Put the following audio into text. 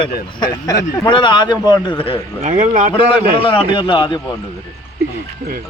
എല്ലാം ചെയ്യും. നമ്മളത് ആദ്യം പോകേണ്ടത്. ഞങ്ങൾ ഇവിടെയുള്ള നാട്ടുകാരിലെ ആദ്യം പോകേണ്ടത്.